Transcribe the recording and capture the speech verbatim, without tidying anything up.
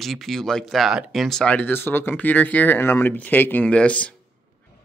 G P U like that inside of this little computer here, and I'm gonna be taking this.